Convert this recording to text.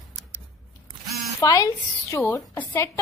Files store a set